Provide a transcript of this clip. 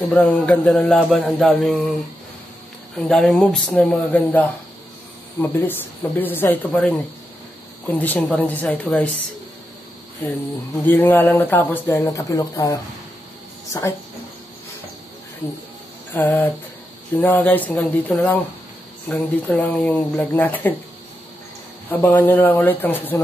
Sobrang ganda ng laban, ang daming moves na magaganda. Mabilis, mabilis si Saito pa rin eh. Condition pa rin si Saito, guys. And hindi nga lang natapos dahil natapilok tayo. Sakit. At yun na nga guys, hanggang dito na lang. Hanggang dito lang yung vlog natin. Abangan nyo na lang ulit ang susunod.